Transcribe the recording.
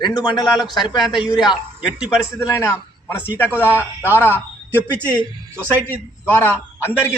2 మండలాలకు సరిపోయేంత యూరియా ఎట్టి పరిస్థితులైనా మన సీతక్క ద్వారా తెప్పించి సొసైటీ ద్వారా అందరికీ.